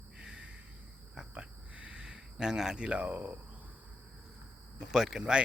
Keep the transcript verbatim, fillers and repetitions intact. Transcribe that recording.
พักก่อน หน้างานที่เรา มาเปิดกันไว้